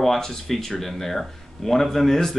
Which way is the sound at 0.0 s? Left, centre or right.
Centre.